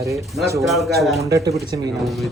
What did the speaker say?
ചൂണ്ടിട്ട് പിടിച്ച മീനാണ്.